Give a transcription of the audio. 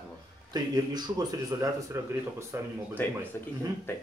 Tai ir išrūgos, ir izoliatas yra greito pasisavinimo baltymai. Taip, sakykim, taip.